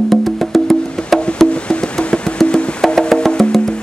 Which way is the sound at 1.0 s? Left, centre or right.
Left.